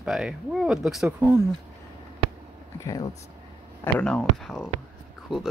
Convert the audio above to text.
By, whoa, it looks so cool. Okay, let's, I don't know how cool this.